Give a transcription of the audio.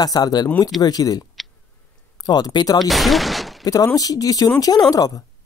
Engraçado, galera. Muito divertido ele. Ó, tem peitoral de steel. Peitoral de steel não tinha não, tropa.